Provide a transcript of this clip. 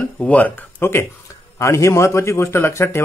Work. Okay, आणि ही महत्वाची गोष्ट लक्षात ठेवा.